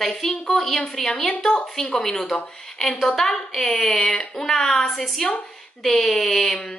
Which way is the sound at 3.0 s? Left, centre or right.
Centre.